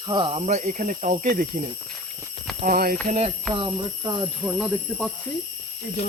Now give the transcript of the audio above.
ছাড়া আমরা এখানে কাউকে দেখি নাই। এখানে আমরা একটা ঝর্ণা দেখতে পাচ্ছি। এই।